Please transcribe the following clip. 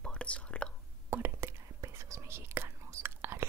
Por solo 49 pesos mexicanos al